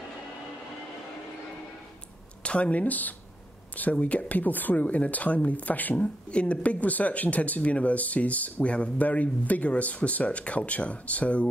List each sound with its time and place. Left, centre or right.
2.4 s speech: left
5.9 s speech: left